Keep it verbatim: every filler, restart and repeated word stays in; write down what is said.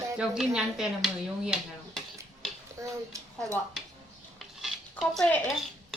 เจ้ากินหยังแต่ละมื้ออยู่โรงเรียนค่ะลูก ค่อยบอก ข้าวเป๊ะเอ๊ะ